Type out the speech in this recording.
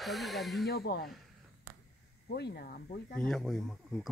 저기가 미녀봉. 보이나? 안 보이잖아. 미녀봉이 뭐.